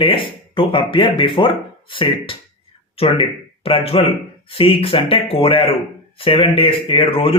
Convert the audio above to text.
Days to appear before SIT. చూడండి, Prajwal seeks అంటే కోరారు, 7 డేస్ 7 రోజులు.